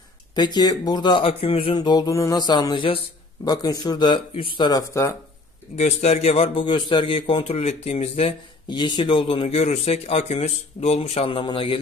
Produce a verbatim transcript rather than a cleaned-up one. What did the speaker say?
Peki burada akümüzün dolduğunu nasıl anlayacağız? Bakın şurada üst tarafta gösterge var. Bu göstergeyi kontrol ettiğimizde yeşil olduğunu görürsek akümüz dolmuş anlamına gelir.